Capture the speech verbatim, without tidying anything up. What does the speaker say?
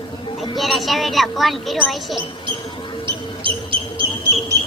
અગિયારસ આવે એટલે ફોન કર્યો હશે.